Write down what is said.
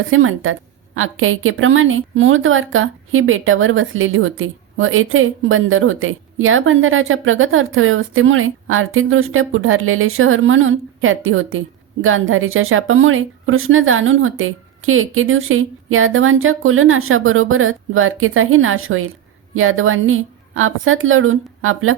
असे म्हणतात. आख्यायिकेप्रमाणे मूळ द्वारका ही बेटावर वसलेली होती व येथे बंदर होते. या बंदराच्या प्रगत अर्थव्यवस्थेमुळे आर्थिकदृष्ट्या पुढारलेले शहर म्हणून ख्याती होती. गांधारीच्या शापामुळे कृष्ण जाणून होते की एके दिवशी यादवांच्या कुलनाशाबरोबरच द्वारकेचाही नाश होईल. यादवांनी आपसात लढून आपला